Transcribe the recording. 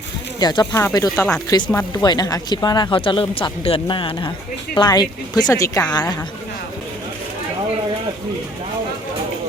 เดี๋ยวจะพาไปดูตลาดคริสต์มาสด้วยนะคะ คิดว่าน่าเขาจะเริ่มจัดเดือนหน้านะคะ ปลายพฤศจิกานะคะ Ciao ragazzi, ciao.